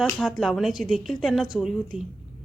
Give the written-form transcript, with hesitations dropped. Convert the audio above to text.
हात लावण्याची देखील त्यांना चोरी होती.